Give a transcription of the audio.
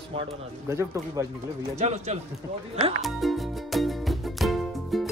Smart बना दिया। गजब टोपीबाज निकले भैया जी। चलो चलो।